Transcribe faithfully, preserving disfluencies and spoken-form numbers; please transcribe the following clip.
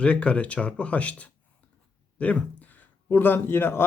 R kare çarpı H'tı. Değil mi? Buradan yine.